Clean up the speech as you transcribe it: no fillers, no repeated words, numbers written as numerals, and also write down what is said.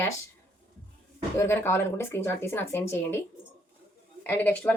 ఎవరికైనా కావాలనుకుంటే screen shot తీసి నాకు సెండ్ చేయండి. And next one.